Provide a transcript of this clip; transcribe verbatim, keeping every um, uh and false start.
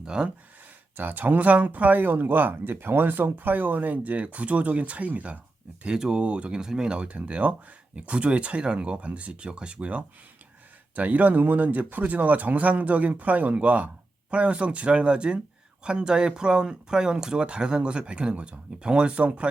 자, 정상 프라이온과 이제 병원성 프라이온의 이제 구조적인 차이입니다. 대조적인 설명이 나올 텐데요. 구조의 차이라는 거 반드시 기억하시고요. 자, 이런 의문은 이제 프루지너가 정상적인 프라이온과 프라이온성 질환을 가진 환자의 프라이온, 프라이온 구조가 다르다는 것을 밝혀낸 거죠. 병원성 프라이온.